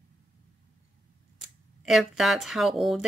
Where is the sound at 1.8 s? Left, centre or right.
Centre.